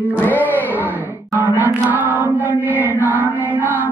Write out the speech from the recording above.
நாம் தன்னே நானே.